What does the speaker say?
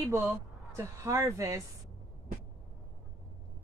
Able to harvest.